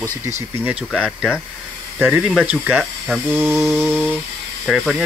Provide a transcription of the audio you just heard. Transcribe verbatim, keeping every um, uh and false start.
C D C B-nya juga ada. Dari rimba juga, bangku drivernya.